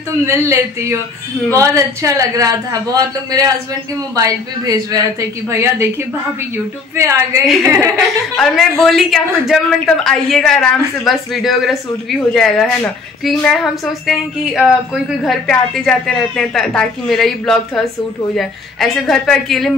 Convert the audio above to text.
तुम मिल लेती हो। बहुत अच्छा लग रहा था। बहुत लोग मेरे हस्बैंड के मोबाइल पे भेज रहे थे कि भैया देखिए भाभी यूट्यूब पे आ गई है। और मैं बोली कि आपको जब मन तब आइएगा आराम से, बस वीडियो वगैरह शूट भी हो जाएगा, है ना। क्योंकि हम सोचते हैं कि कोई कोई घर पे आते जाते रहते हैं ताकि मेरा ही ब्लॉग थोड़ा शूट हो जाए। ऐसे घर पे अकेले।